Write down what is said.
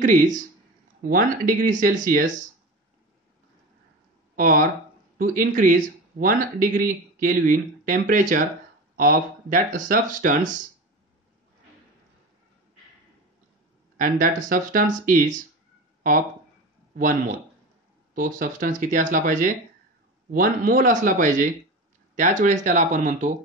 Increase 1 degree Celsius or to increase 1 degree Kelvin temperature of that substance, and that substance is of 1 mole. तो substance किती असला पाहिजे? 1 मोल असला पाहिजे. त्याच वेळेस त्याला आपण म्हणतो.